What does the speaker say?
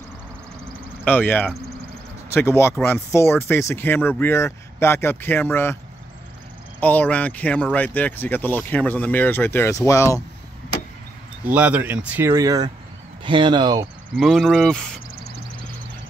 Oh yeah. Take a walk around, forward facing camera, rear, backup camera, all around camera right there, because you got the little cameras on the mirrors right there as well. Leather interior, pano moonroof.